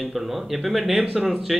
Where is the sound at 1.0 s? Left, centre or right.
Centre.